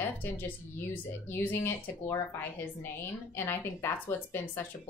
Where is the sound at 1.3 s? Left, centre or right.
Left.